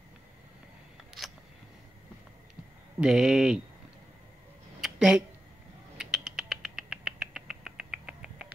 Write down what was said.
ដេកដេក។